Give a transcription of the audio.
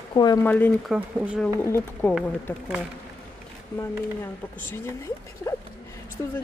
Такое маленько уже лубковое такое. Маминян, покушение на императора. Что за